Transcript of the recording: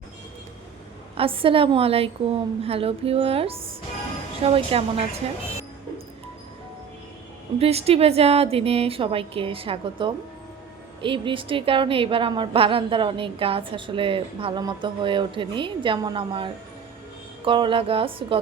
আসসালামু আলাইকুম, hello viewers, সবাই কেমন আছেন? বৃষ্টি ভেজা দিনে সবাইকে স্বাগতম। এই বৃষ্টির কারণে এবার আমার বারান্দার অনেক গাছ আসলে ভালো মতো হয়ে ওঠেনি। যেমন আমার করলা গাছ।